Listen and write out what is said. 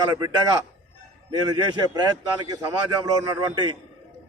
బిడ్డగా నేను చేసే ప్రయత్నానికి సమాజంలో ఉన్నటువంటి